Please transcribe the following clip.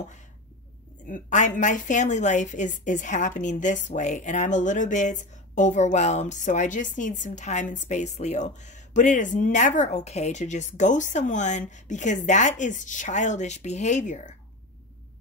My family life is happening this way and I'm a little bit overwhelmed, so I just need some time and space, Leo. But it is never okay to just ghost someone, because that is childish behavior.